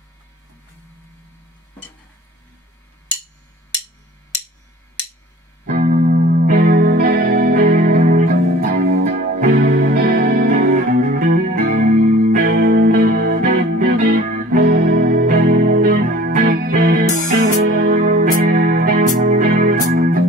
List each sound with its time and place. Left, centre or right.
5.7 s music: right